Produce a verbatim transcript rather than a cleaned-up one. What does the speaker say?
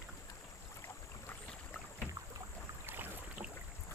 (no speech)